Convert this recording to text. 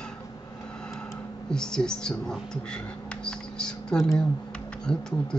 Естественно, тоже здесь удалим. Это удалим.